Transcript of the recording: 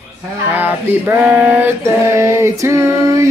Happy birthday to